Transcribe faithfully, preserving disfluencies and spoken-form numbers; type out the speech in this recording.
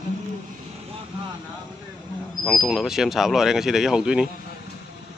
ꯄꯥꯡꯊꯣꯛꯅꯕ ꯁꯦꯝ ꯁꯥꯕ ꯂꯣꯏꯔꯦ, ꯉꯁꯤꯗꯒꯤ ꯍꯧꯗꯣꯏꯅꯤ꯫